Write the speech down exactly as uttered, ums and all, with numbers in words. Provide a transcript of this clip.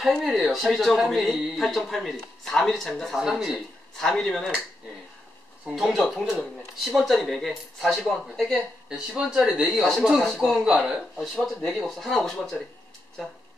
팔 밀리미터예요. 십이 점 구 밀리미터, 팔 점 팔 밀리미터, 사 밀리미터 차입니다. 사 밀리미터. 사 밀리미터면은 예. 동전, 동전 여기 있네. 십 원짜리 네 개, 사십 원 세 개. 예, 십 원짜리 네 개가 엄청 사십 원, 사십 원. 두꺼운 거 알아요? 아, 십 원짜리 네 개가 없어. 하나 오십 원짜리. 자.